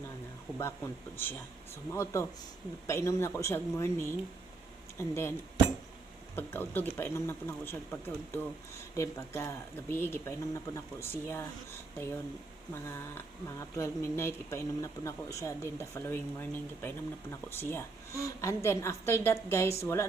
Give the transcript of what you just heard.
Na hubakon pud siya. So mao to, painom na ko siya morning and then pagkaudto gipainom na po nako siya pagkaudto. Then pagka gabi gipainom na po nako siya. Dayon mga 12 midnight gipainom na po nako siya. Then the following morning gipainom na po nako siya. And then after that, guys, wala.